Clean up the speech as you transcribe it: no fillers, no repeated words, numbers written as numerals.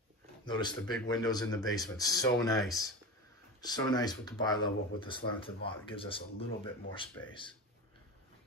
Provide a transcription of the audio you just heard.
Notice the big windows in the basement. So nice. So nice with the bi-level, with the slanted lot. It gives us a little bit more space.